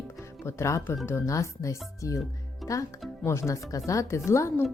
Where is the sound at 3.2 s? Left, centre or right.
Left.